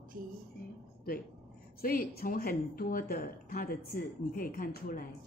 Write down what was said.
对，所以从很多的他的字，你可以看出来。